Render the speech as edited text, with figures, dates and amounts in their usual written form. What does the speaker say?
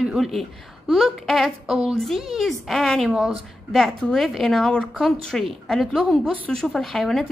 بيقول إيه؟ Look at all these animals that live in our country. قالت لهم بصوا شوفوا الحيوانات.